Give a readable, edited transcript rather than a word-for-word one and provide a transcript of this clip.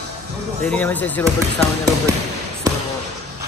Ready naman siya si Robert, kasama ni Robert. So,